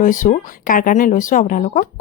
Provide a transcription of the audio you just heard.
লৈছোঁ, কাৰ কাৰণে লৈছোঁ আপোনালোকক।